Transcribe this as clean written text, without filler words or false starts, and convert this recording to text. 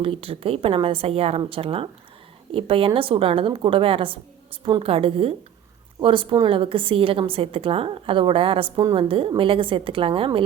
ஊறிட்டுருக்கு. இப்போ நம்ம அதை செய்ய ஆரம்பிச்சிடலாம். இப்போ எண்ணெய் சூடானதும் கூடவே அரை ஸ்பூன் கடுகு, ஒரு ஸ்பூன் அளவுக்கு சீரகம் சேர்த்துக்கலாம். அதோட அரை ஸ்பூன் வந்து மிளகு சேர்த்துக்கலாங்க.